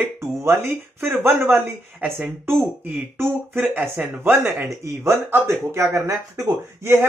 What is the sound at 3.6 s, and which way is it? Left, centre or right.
Speech, right.